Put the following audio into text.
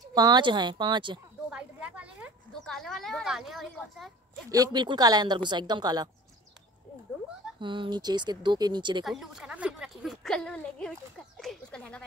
पांच हैं, पांच। दो वाइट ब्लैक वाले हैं, दो काले वाले हैं, दो काले और एक कौन सा है? एक बिल्कुल काला है, अंदर घुसा एकदम काला। नीचे इसके दो के नीचे देखो। कल्लू, उसका नाम कल्लू रखेंगे। कल्लू लेंगे उसका लहंगा।